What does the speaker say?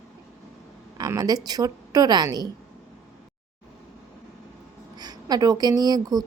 আমাদের ছোট্ট রানী। বাট ওকে নিয়ে।